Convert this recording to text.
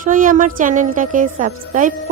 আমার চ্যানেলটাকে সাবস্ক্রাইব।